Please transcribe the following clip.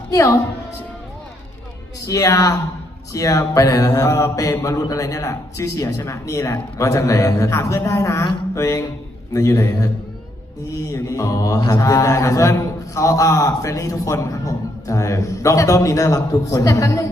เดี๋ยว เชียร์เชียร์ ไปไหนแล้วฮะ เปรมวรุษอะไรเนี่ยแหละ ชื่อเชียร์ใช่ไหมนี่แหละ มาจากไหนฮะ หาเพื่อนได้นะ ตัวเอง นั่นอยู่ไหนฮะ นี่อยู่นี่ อ๋อหาเพื่อนได้นะ หาเพื่อนเขาfriendly ทุกคนครับผม ใช่ด้อมนี้น่ารักทุกคน แต่แป๊บนึง.